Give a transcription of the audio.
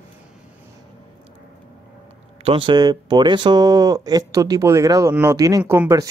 Entonces, por eso estos tipos de grados no tienen conversión.